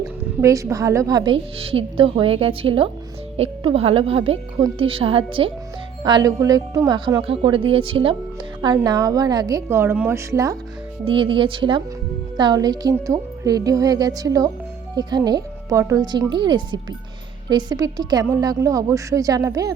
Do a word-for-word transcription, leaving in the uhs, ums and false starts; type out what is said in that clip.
বেশ ভালোভাবেই সিদ্ধ হয়ে গেছিলো। একটু ভালোভাবে খুন্তির সাহায্যে আলুগুলো একটু মাখা মাখা করে দিয়েছিলাম, আর নামাবার আগে গরম মশলা দিয়ে দিয়েছিলাম, তাহলেই কিন্তু রেডি হয়ে গেছিলো এখানে পটল চিংড়ি রেসিপি। রেসিপিটি কেমন লাগলো অবশ্যই জানাবে।